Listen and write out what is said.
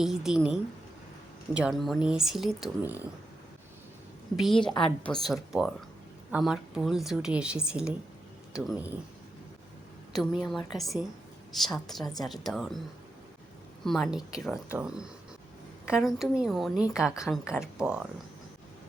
এই দিনে জন্ম নিয়েছিলে তুমি। বিয়ের 8 বছর পর আমার ফুল জুড়ে এসেছিলে তুমি। তুমি আমার কাছে সাত রাজার ধন, মানিক রতন, কারণ তুমি অনেক আকাঙ্ক্ষার পর।